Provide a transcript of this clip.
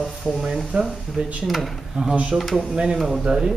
В момента вече не. Защото мене ме удари.